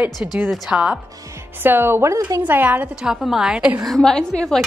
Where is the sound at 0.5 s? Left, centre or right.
Centre.